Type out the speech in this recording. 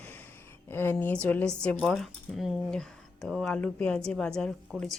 নিয়ে চলে এসছে বর। তো আলু পেঁয়াজে বাজার করেছি।